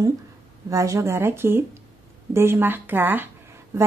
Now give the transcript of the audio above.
Vai jogar aqui, desmarcar, vai.